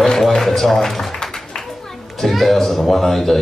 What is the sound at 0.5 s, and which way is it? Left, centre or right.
Speech, centre.